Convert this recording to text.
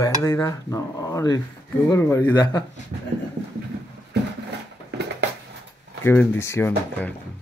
Verde, mira. No, qué barbaridad. Qué bendición acá.